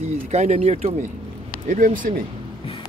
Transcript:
He's kind of near to me. You do him see me?